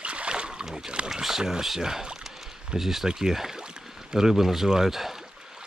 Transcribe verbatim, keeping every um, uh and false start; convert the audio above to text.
Видите, она уже вся, вся. Здесь такие рыбы называют.